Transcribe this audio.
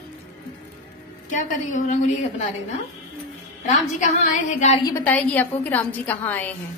क्या कर रही हो? रंगोली बना रही हो ना? राम जी कहाँ आए हैं? गार्गी बताएगी आपको कि राम जी कहाँ आए हैं।